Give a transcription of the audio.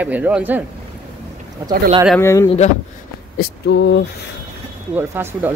हेरेर हुन्छ चट्ट लाएर हामी यहाँनिर यस्तो उयोहरू फास्टफुडहरू।